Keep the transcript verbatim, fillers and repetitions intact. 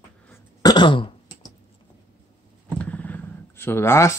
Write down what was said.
So that's